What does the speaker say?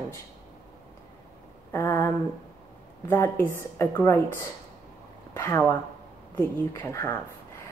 That is a great power that you can have.